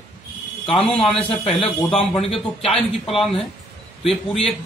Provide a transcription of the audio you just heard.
कानून आने से पहले गोदाम बन गए, तो क्या इनकी प्लान है? तो ये पूरी एक